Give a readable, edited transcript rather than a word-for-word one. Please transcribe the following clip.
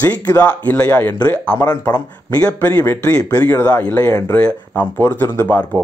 ஜெயிக்குதா இல்லையா என்று, அமரன் படம் மிகப்பெரிய வெற்றியை பெறுகிறதா இல்லையா என்று நாம் பொறுத்திருந்து பார்ப்போம்.